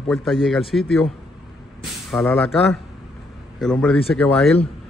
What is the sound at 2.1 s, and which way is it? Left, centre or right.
A man's voice, centre.